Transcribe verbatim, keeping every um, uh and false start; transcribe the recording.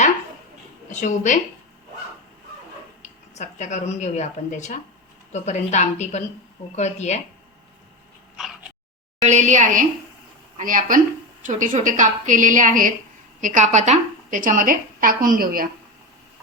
असे उभे चकत्या करून घेऊया आपण त्याच्या. तोपर्यंत आमटी पण उकळतीये, उकळलेली आहे आणि आपण छोटे छोटे काप केलेले आहेत. हे काप आता त्याच्यामध्ये टाकून घेऊया.